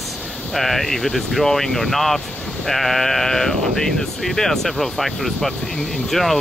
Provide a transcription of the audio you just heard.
If it is growing or not on the industry. There are several factors, but in general,